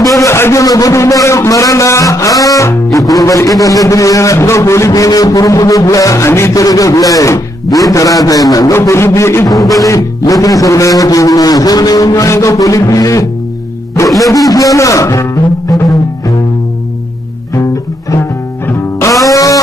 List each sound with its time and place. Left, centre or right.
0.2 s a man's voice: left
8.7 s a man's voice: left
9.8 s a man's voice: left
14.3 s a man's voice: left
18.7 s music: left